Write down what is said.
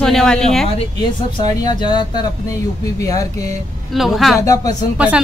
होने वाली हैं। हमारे ये सब साड़ियाँ ज्यादातर अपने यूपी बिहार के लोग हाँ, ज्यादा पसंद।